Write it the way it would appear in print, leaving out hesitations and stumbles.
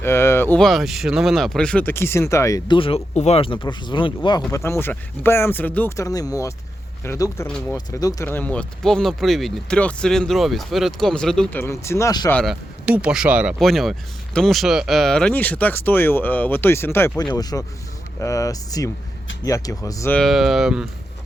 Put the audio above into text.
Увага, ще новина, прийшли такі сінтаї. Дуже уважно прошу звернути увагу, тому що бемс, редукторний мост, редукторний мост, редукторний мост, повнопривідні, трьохциліндрові, з передком, з редукторним, ціна шара, тупо шара, поняли? Тому що раніше так стоїв той сінтай, поняли, що з цим, як його, з.